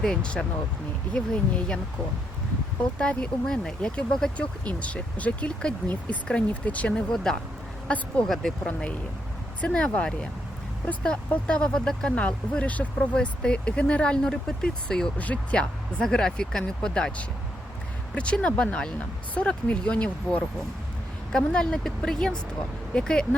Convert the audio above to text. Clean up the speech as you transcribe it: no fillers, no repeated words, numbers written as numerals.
День, шановні, Євгенія Янко. В Полтаві у мене, як і у багатьох інших, вже кілька днів із кранів тече не вода, а спогади про неї. Це не аварія. Просто Полтава-водоканал вирішив провести генеральну репетицію життя за графіками подачі. Причина банальна – 40 мільйонів боргу. Комунальне підприємство, яке